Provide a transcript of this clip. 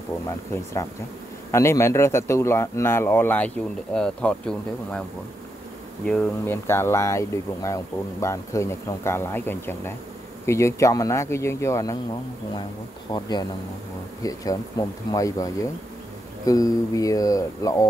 ប្អូនបានឃើញស្រាប់អញ្ចឹងអានេះមិនមែនរើសតែទូណាល្អ live ជូនថតជូនទេពុកម៉ែបងប្អូនយើងមានការ live ដូចពុកម៉ែបងប្អូនបានឃើញនៅក្នុងការ live ក៏អញ្ចឹងដែរគឺយើងចំអាណាគឺយើងយកអាហ្នឹងហ្មងពុកម៉ែបងប្អូនថតយកអាហ្នឹងហ្មងភាគច្រើនឃ្មុំថ្មីរបស់យើងគឺវាល្អ។